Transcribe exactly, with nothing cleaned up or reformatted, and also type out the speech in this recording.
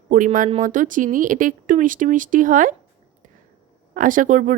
পরিমাণ মতো চিনি, এটা একটু মিষ্টি মিষ্টি হয়। আশা করব।